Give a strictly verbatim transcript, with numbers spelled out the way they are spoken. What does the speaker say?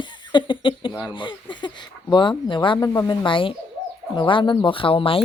งานมา บ่เมื่อวานมันบ่แม่นไหมเมื่อวานมันบ่เข้าไหม